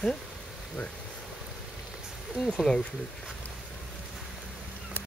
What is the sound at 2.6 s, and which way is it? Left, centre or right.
Speech, centre.